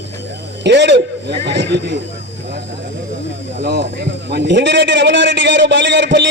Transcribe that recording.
7. హిందిరెడ్డి రమణారెడ్డి గారు బాలిగారిపల్లి.